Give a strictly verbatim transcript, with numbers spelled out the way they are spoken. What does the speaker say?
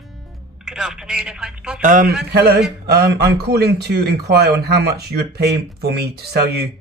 Good afternoon, if I'm Um, hello. Um, I'm calling to inquire on how much you would pay for me to sell you.